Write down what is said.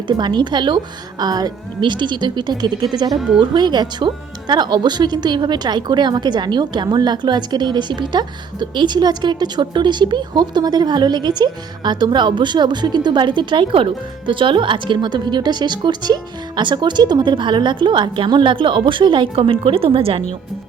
বানিয়ে ফেলো। আর মিষ্টি চিতই পিঠা খেতে খেতে যারা বোর হয়ে গেছো তারা অবশ্যই কিন্তু এইভাবে ট্রাই করে আমাকে জানিও কেমন লাগলো আজকের এই রেসিপিটা। তো এই ছিল আজকের একটা ছোট্ট রেসিপি, হোপ তোমাদের ভালো লেগেছে। আর তোমরা অবশ্যই অবশ্যই কিন্তু বাড়িতে ট্রাই করো। তো চলো আজকের মতো ভিডিওটা শেষ করছি। আশা করছি তোমাদের ভালো লাগলো, আর কেমন লাগলো অবশ্যই লাইক কমেন্ট করে তোমরা জানিও।